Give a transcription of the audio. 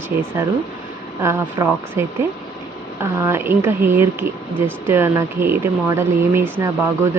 చేశారు ఫ్రాక్స్ అయితే. ఇంకా హెయిర్కి జస్ట్ నాకు హెయిర్ మోడల్ ఏం వేసినా బాగోదు.